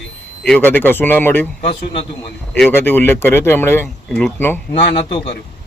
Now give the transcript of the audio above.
એ વખતે કશું ના મળ્યું? કશું નતું મળ્યું. એ વખતે ઉલ્લેખ કર્યો તો એમણે લૂંટનો? ના, નતો કર્યો.